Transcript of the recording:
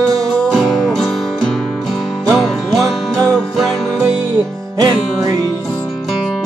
Don't want no friendly Henrys.